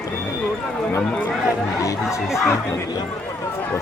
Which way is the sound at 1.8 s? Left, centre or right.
Left.